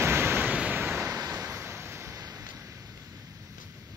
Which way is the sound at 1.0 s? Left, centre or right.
Right.